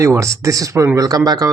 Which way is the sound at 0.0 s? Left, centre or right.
Right.